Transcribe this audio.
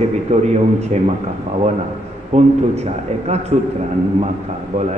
भितर येवचें म्हाका फावना, पूण तुज्या एकाच उतरान म्हाका भलायकी.